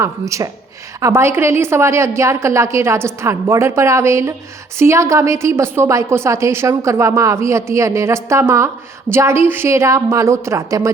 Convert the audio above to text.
આવ્યું છે. આ બાઇક રેલી સવારે 11 કલાકે રાજસ્થાન બોર્ડર પર આવેલ સિયા ગામેથી 200 બાઇકો સાથે શરૂ કરવામાં આવી હતી અને રસ્તામાં જાડી શેરા, માલોત્રા તેમજ